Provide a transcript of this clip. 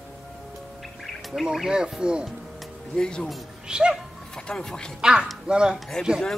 Bɛma wo hia yɛ fo. Yɛ yi so. Hwɛ. Fata me fucking. Ah, nana. Eh, bi.